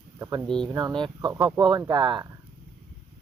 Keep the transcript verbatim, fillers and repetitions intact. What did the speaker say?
ก็เพิ่นดีพี่น้องในครอบครอบครัวเพิ่นก็